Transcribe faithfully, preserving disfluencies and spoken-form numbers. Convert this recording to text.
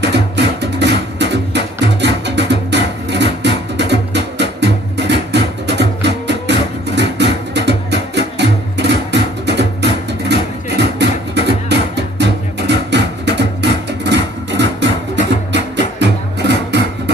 (no speech)